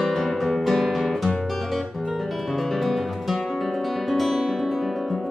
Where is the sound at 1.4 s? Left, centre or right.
Centre.